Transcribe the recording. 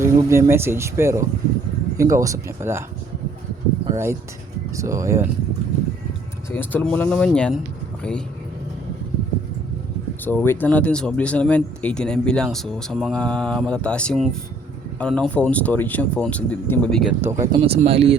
Remove niya yung message, pero yung kausap niya pala. Alright? So, ayun. So, install mo lang naman yan. Okay. So, wait lang natin. So, mabilis na naman. 18 MB lang. So, sa mga matataas yung ano ng phone, storage ng phone, so di mabigat to. Kahit naman sa maliit.